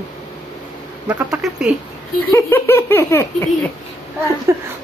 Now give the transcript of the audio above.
Nakatakip eh.